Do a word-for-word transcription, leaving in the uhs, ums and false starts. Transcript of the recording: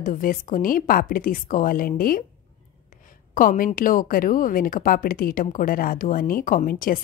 దువ్వేసుకుని పాపిడి తీసుకోవాలండి. కామెంట్లో ఒకరు వెనుక పాపిడి తీయటం కూడా రాదు అని కామెంట్ చేశారు.